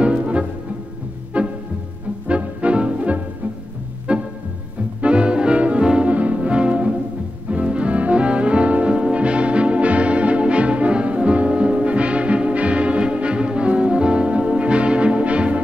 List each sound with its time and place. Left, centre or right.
0.0 s music: right